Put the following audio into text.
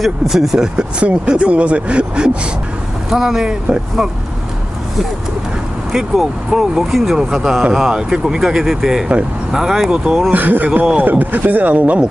すいません。すいません。ただね、まあ結構このご近所の方が結構見かけてて、長いことおるんですけど、別に何も。